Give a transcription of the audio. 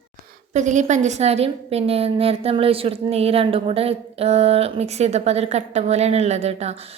അപ്പോൾ ഇതിൽ ഈ പഞ്ചസാരയും പിന്നെ നേരത്തെ നമ്മൾ ഒഴിച്ചു കൊടുത്ത നെയ്യ് രണ്ടും കൂടെ മിക്സ് ചെയ്തപ്പോൾ അതൊരു കട്ട പോലെയാണ് ഉള്ളത് കേട്ടോ.